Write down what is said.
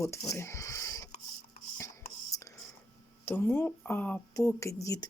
Отвори. Тому, а поки дітки.